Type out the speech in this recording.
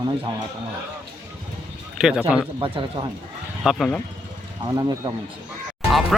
কোনো ঝামেলা টামলা। ঠিক আছে, আপনার বাচ্চা কাচ্চা হয়নি। আপনার নাম? আমার নাম একরাম মুন্সি। আপনার।